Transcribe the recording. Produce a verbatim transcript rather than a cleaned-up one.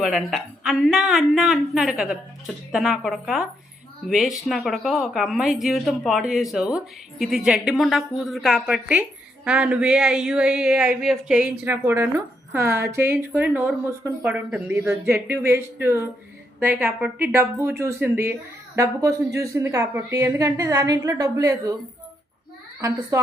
వాడంట. అన్నా అన్నా అంటున్నాడు కదా, చెత్త నా కొడక, వేస్ట్ నా కొడక, ఒక అమ్మాయి జీవితం పాడు చేసావు. ఇది జడ్డి ముండా కూతురు కాబట్టి నువ్వే ఐయుఐ ఏ ఐవీఎఫ్ చేయించినా కూడాను చేయించుకొని నోరు మూసుకొని పడి ఉంటుంది. ఇది జడ్డి వేస్ట్ దాయి కాబట్టి డబ్బు చూసింది, డబ్బు కోసం చూసింది కాబట్టి. ఎందుకంటే దాని ఇంట్లో డబ్బు లేదు అంత.